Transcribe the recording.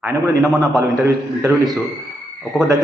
ఆయన కూడా నిన్న మొన్న పలు ఇంటర్వ్యూలు ఇస్తూ ఒక్కొక్క దగ్గర.